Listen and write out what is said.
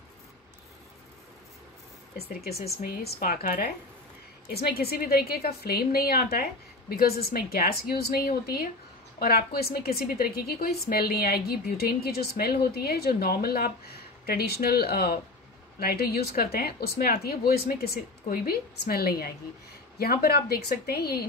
इस तरीके से इसमें ये स्पार्क आ रहा है। इसमें किसी भी तरीके का फ्लेम नहीं आता है because इसमें गैस यूज़ नहीं होती है और आपको इसमें किसी भी तरीके की कोई स्मेल नहीं आएगी। ब्यूटेन की जो स्मेल होती है, जो नॉर्मल आप traditional lighter use करते हैं उसमें आती है, वो इसमें किसी कोई भी स्मेल नहीं आएगी। यहाँ पर आप देख सकते हैं ये।